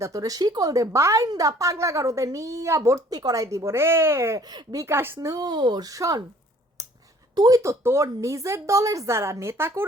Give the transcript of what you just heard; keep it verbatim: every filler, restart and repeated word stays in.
তোরে শিকল দে বাইন্দা পাগলা গারদে নিয়া ভর্তি করাই দিব রে বিকাশ নূর। শোন, তুই তো তোর নিজের দলের যারা নেতা।